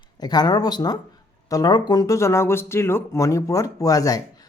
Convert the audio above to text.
11 number প্ৰশ্ন, তলৰ কোনটো জনগোষ্ঠীৰ লোক মণিপুৰত পোৱা যায়?